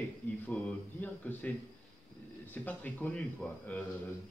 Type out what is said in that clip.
Il faut dire que c'est pas très connu, quoi.